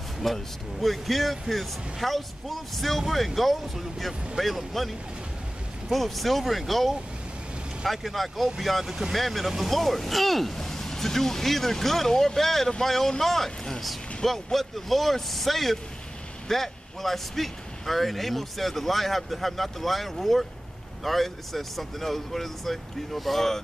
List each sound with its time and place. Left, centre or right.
0.2 s speech: centre
8.8 s speech: centre
9.1 s speech: centre